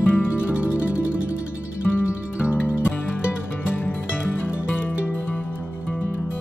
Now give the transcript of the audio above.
(no speech)